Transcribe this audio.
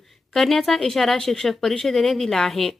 करण्याचा इशारा शिक्षक परिषदेने दिला आहे.